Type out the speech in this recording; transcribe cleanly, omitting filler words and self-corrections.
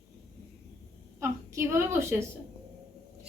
কিভাবে বসে আছো?